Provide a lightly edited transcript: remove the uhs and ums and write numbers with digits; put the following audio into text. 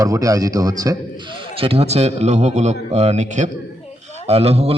পর্বটি আয়োজিত হচ্ছে, সেটি হচ্ছে লৌহগোলক নিক্ষেপ। লৌহগোলক।